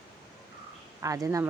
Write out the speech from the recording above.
ആദ്യം നമ്മൾ.